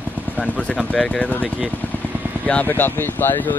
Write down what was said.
कानपुर से कंपेयर करें तो देखिए यहाँ पे काफ़ी बारिश हो।